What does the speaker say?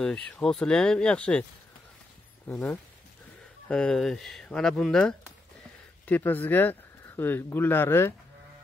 Hosili ham yaxshi. Mana. Mana bunda tepasiga gullari.